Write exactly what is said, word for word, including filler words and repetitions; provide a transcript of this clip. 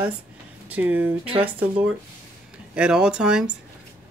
Us to trust the Lord at all times.